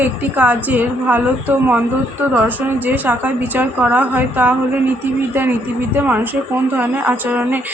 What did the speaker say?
একটি কাজের ভালত্ব মন্দত্ব দর্শনের যে শাখায় বিচার করা হয় তা হলো নীতিবিদ্যা। নীতিবিদ্যা মানুষের কোন ধরনের আচরণের।